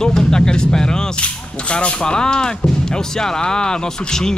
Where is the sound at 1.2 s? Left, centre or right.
Left.